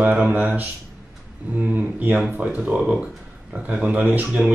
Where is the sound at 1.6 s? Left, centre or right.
Right.